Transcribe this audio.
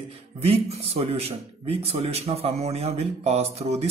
Weak solution of ammonia will pass through the